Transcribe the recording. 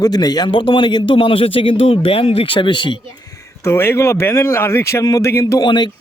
গতি নেই। আর বর্তমানে কিন্তু মানুষের চেয়ে কিন্তু ভ্যান রিক্সা বেশি। তো এইগুলো ভ্যানের আর রিক্সার মধ্যে কিন্তু অনেক।